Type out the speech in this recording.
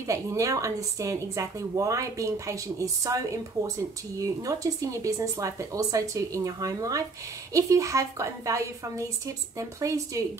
That you now understand exactly why being patient is so important to you, not just in your business life, but also to in your home life. If you have gotten value from these tips, then please do